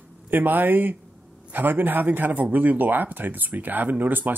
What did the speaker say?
Have I been having kind of a really low appetite this week? I haven't noticed my